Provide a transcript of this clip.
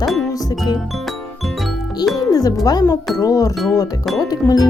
Та вусики. І не забуваємо про ротик. Ротик малюємо.